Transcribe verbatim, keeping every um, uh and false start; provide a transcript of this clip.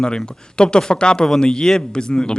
На ринку. Тобто факапи вони є, без, Ну,